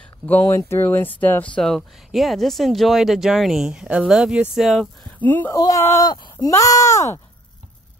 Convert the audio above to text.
Going through and stuff. So yeah, just enjoy the journey. I love yourself. Ma!